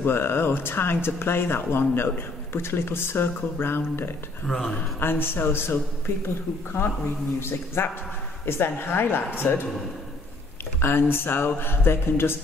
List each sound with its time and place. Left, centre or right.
0.0 s speech: left
4.5 s speech: centre
5.0 s speech: left
10.8 s speech: left